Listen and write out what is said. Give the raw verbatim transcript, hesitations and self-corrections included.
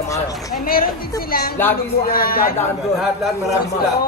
Ay, meron din silang Lagi sila nagdadaan doon. Lahat, lahat, marami sila.